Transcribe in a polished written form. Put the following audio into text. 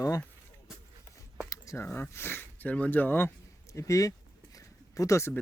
자, 제일 먼저 잎이 붙었습니다.